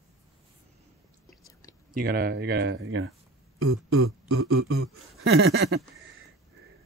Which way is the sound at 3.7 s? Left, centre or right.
Right.